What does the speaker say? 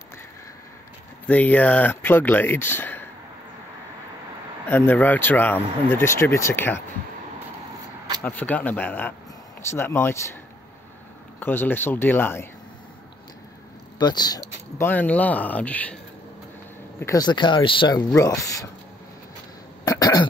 The plug leads and the rotor arm and the distributor cap. I'd forgotten about that, so that might cause a little delay. But by and large, because the car is so rough,